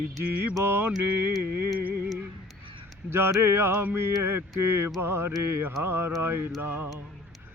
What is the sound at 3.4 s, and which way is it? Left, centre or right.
Speech, right.